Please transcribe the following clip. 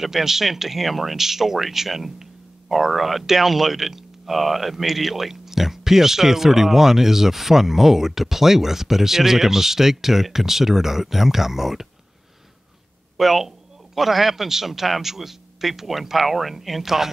Have been sent to him are in storage and are downloaded immediately. Yeah, PSK31 is a fun mode to play with, but it seems like a mistake to consider it an EmComm mode. Well, what happens sometimes with people in power and EmComm